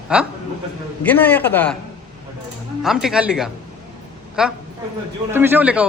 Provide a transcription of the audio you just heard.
हा, घे ना एखादा. आमटी खाल्ली का? का तुम्ही जेवले का हो?